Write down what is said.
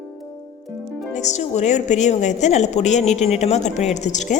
Next ஒரே ஒரு பெரிய வெங்காயத்தை நல்லா பொடியாக நீட்டு நீட்டமாக கட் பண்ணி எடுத்து வச்சுருக்கேன்.